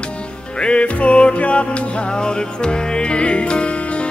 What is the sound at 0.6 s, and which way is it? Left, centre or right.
Music, left.